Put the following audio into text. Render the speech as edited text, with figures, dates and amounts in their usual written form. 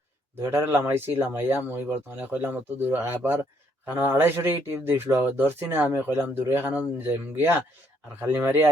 দুইটারে লামাইছি, লামাইয়া মই বর্তমানে কইলাম অত দূর আবার খানো 250 টাকা টিপ দিছিল, ধরছি না আমি, কইলাম দূরে খানো যাইম গিয়া আর খালি মারি।